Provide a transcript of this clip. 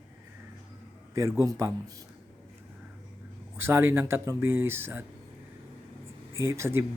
Pergumpam. Usalin ng tatlong beses at sa dibdib.